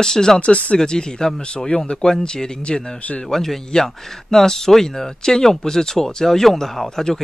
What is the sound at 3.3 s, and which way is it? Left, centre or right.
Speech, centre.